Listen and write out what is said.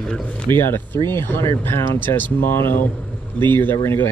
We got a 300-pound test mono leader that we're gonna go